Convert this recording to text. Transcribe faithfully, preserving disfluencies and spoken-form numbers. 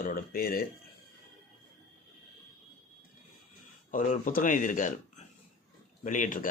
அவரோட பேர். அவர் ஒரு புத்தகம் எழுதியிருக்கார், வெளியிட்டிருக்கார்.